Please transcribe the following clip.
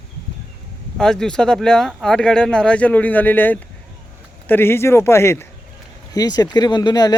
आज दिवसात आपल्या 8 गाड्या नारळाच्या लोडिंग झालेल्या आहेत. तर ही जी रोपं आहेत ही शेतकरी बंधूंनी आल्या.